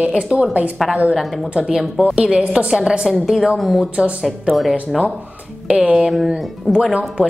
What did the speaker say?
Estuvo el país parado durante mucho tiempo y de esto se han resentido muchos sectores, ¿no? Bueno, pues.